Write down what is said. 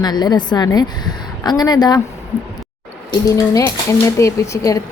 നല്ല രസമാണ്. അങ്ങനെ ഇതാ ഇതിനൂനെ എന്നെ തേപ്പിച്ച് കിടത്തി.